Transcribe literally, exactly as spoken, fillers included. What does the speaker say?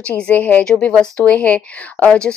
चीज़ें हैं, जो भी वस्तुएं हैं, जिस।